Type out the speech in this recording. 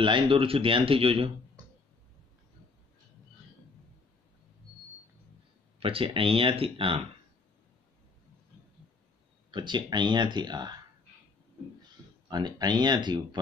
Line દોરું છું, ધ્યાનથી જોજો. પછી અહીંયાથી આમ, પછી અહીંયાથી આ, અને અહીંયાથી ઉપર.